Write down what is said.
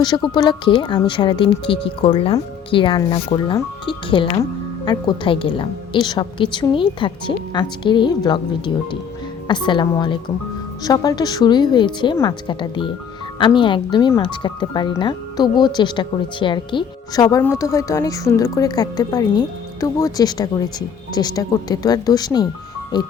বৈশাখ উপলক্ষে আমি সারাদিন কি কি করলাম, কি রান্না করলাম, কি খেলাম আর কোথায় গেলাম, এই সব কিছু নিয়েই থাকছে আজকের এই ব্লগ ভিডিওটি। আসসালামু আলাইকুম। সকালটা শুরুই হয়েছে মাছ কাটা দিয়ে। আমি একদমই মাছ কাটতে পারি না, তবুও চেষ্টা করেছি আর কি। সবার মতো হয়তো অনেক সুন্দর করে কাটতে পারিনি, তবুও চেষ্টা করেছি। চেষ্টা করতে তো আর দোষ নেই। এই।